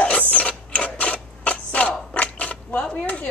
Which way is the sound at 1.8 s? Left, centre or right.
Left.